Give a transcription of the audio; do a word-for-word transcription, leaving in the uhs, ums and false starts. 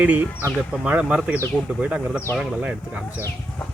தேடி அந்த இப்போ மழை மரத்துக்கிட்ட கூப்பிட்டு போயிட்டு அங்கே இருந்த பழங்களெல்லாம் எடுத்து காமிச்சார்.